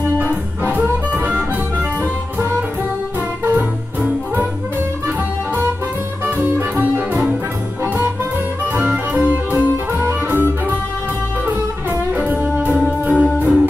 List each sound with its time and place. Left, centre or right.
0.3 s music: right
3.4 s music: right
6.6 s music: right
8.7 s music: right